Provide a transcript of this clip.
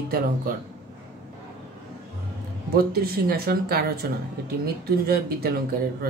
বিদ্যালঙ্কার। 32 সিংহাসন কার রচনা? এটি মৃত্যুঞ্জয় বিদ্যালঙ্কারের।